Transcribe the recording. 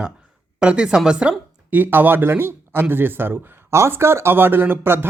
ప్రతి సంవత్సరం ఈ అవార్డులని అందజేస్తారు. ఆస్కార్ అవార్డులను ప్రధాన